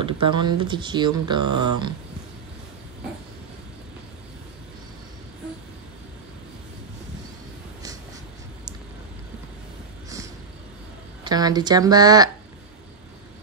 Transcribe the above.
Dibangun itu dicium dong. Jangan dijambak.